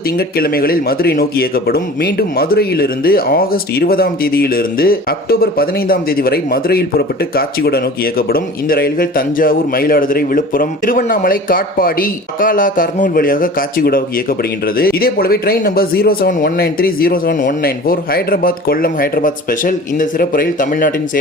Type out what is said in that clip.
திங்கட்கிழமைகளில் மதுரை நோக்கி இயக்கப்படும். மீண்டும் மதுரையிலிருந்து ஆகஸ்ட் 20ஆம் தேதியிலிருந்து அக்டோபர் 15ஆம் தேதி வரை மதுரையில் புறப்பட்டு காச்சிகுடா நோக்கி இயக்கப்படும். இந்த ரயில்கள் தஞ்சாவூர், மயிலாடுதுறை, விழுப்புரம், திருவண்ணாமலை, காட்பாடி, அகாலா, கர்னூல் வழியாக காச்சிகுடாவுக்கு இயக்கப்படுகின்றது. இதே போலவே train number 07193 07194 Hyderabad Kollam Hyderabad special. இந்த சிறப்பு ரயில் தமிழ்நாட்டின்